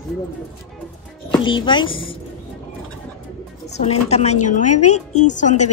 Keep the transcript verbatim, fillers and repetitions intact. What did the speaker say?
Levi's. Son en tamaño nueve y son de